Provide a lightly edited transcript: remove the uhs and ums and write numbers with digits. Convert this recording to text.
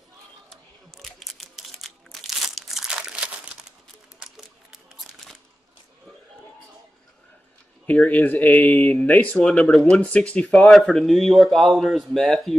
Here is a nice one, number to 165 for the New York Islanders, Matthew